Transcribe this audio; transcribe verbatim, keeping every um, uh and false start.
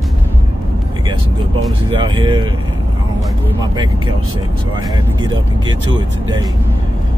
They got some good bonuses out here, and I don't like the way my bank account sitting, so I had to get up and get to it today.